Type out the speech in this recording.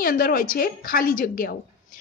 અંદર હોય છે ખાલી જગ્યાઓ.